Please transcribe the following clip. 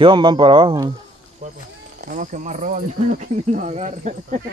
Van para abajo. Son los que más roban, son los que menos agarran.